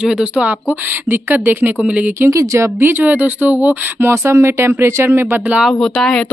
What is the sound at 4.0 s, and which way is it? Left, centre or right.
Speech, right.